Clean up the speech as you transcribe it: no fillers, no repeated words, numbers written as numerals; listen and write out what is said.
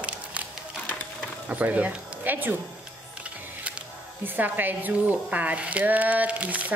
Apa itu? Ya, keju. Bisa keju padat, bisa.